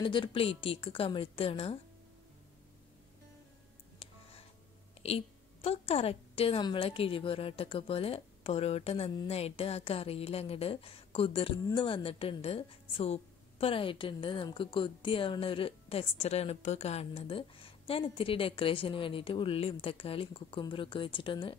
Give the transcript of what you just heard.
ഞാനിതൊരു പ്ലേറ്റിലേക്ക് കമിഴ്ത്തുകയാണ്. ഇപ്പോൾ കറക്റ്റ് നമ്മളെ കിഴി പൊറോട്ടൊക്കെ പോലെ പൊറോട്ട നന്നായിട്ട് ആ കറിയിൽ അങ്ങോട്ട് കുതിർന്ന് വന്നിട്ടുണ്ട്. സൂപ്പറായിട്ടുണ്ട്. നമുക്ക് കൊതിയാവണ ഒരു ടെക്സ്ചറാണ് ഇപ്പോൾ കാണുന്നത്. ഞാൻ ഇത്തിരി ഡെക്കറേഷന് വേണ്ടിയിട്ട് ഉള്ളിയും തക്കാളിയും കുക്കുമ്പറും ഒക്കെ വെച്ചിട്ടൊന്ന്